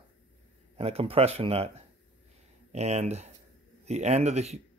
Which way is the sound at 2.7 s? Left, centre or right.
Right.